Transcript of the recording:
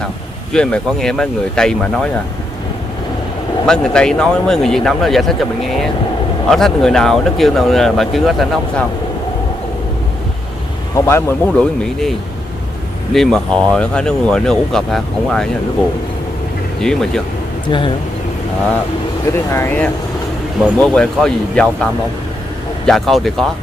Chứ mày có nghe mấy người Tây mà nói à, mấy người Tây nói, mấy người Việt Nam nó giải thích cho mình nghe. Ở thách người nào nó kêu nào mà kêu hết nó không sao. Không phải mình muốn đuổi Mỹ đi, đi mà họ nó ngồi nó uống cà phê không có ai nó buồn, hiểu mà chưa? Dạ hiểu. À, cái thứ hai á, mình mới quen có gì giao tâm không? Vài câu thì có.